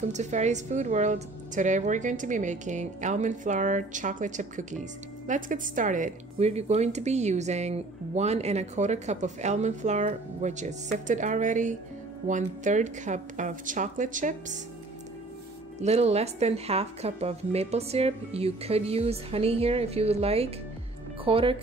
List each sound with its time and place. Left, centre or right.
0.1 s a woman's voice: right
15.8 s a woman's voice: right